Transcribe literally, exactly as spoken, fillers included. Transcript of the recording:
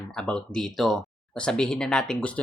about dito. O sabihin na natin gusto